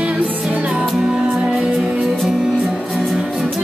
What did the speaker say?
Tonight.